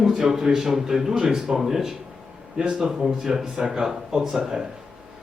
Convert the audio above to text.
Funkcja, o której chciałbym tutaj dłużej wspomnieć, jest to funkcja pisaka OCR.